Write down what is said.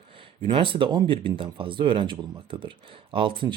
Üniversitede 11 binden fazla öğrenci bulunmaktadır. 6.